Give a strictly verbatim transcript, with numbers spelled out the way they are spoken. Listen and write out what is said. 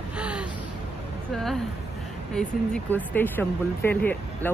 Chuan hei Shinjuku station bul vel hi lo.